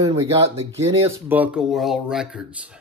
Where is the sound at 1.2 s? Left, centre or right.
Centre.